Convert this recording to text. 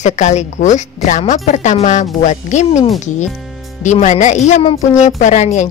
Sekaligus drama pertama buat Kim Min Gi, di mana ia mempunyai peran yang